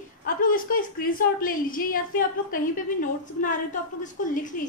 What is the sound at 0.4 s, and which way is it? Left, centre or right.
A woman's voice, left.